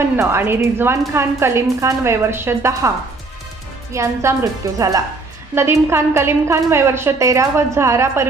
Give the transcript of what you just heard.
आणि रिजवान खान कलीम खान वयवर्ष 10 यांचा मृत्यू झाला. नदीम खान कलीम खान वयवर्ष 13 व झारा.